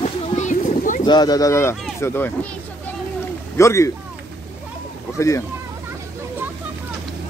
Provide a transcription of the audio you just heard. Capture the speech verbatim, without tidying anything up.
Да, да, да, да, да. Все, давай. Георгий, выходи.